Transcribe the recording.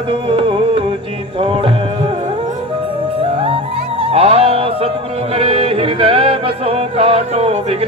दूजी थोड़। आओ सतगुरु मेरे हृदय बसो, काटो विघ्न।